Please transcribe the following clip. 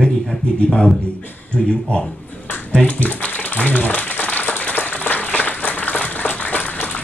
Very happy Deepavali to you all. Thank you. धन्यवाद।